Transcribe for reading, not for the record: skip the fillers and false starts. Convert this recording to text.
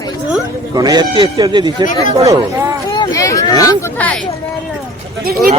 কনে যাত্রী এসছে, ওদের রিসেপশন করো। হ্যাঁ। কোথায়?